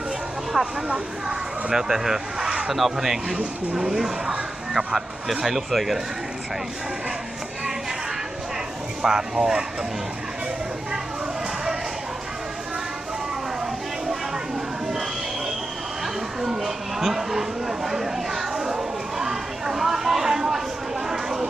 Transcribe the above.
กับผัดนั่นเหรอ แล้วแต่เธอฉันเอาพะแนง กับผัดหรือไข่ลูกเคยก็ได้ไข่ ปลาทอดก็มี หึ แซลมอนได้แซลมอน